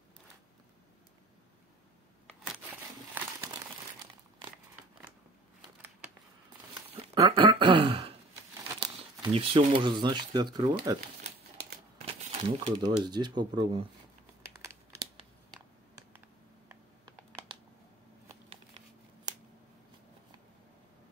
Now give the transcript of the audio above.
Не все может, значит, и открывает. Ну-ка, давай здесь попробуем.